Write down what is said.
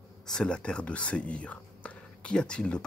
C'est la terre de Séir. Qu'y a-t-il de